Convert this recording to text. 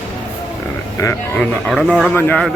അവിടെ നിന്ന് ഞാൻ.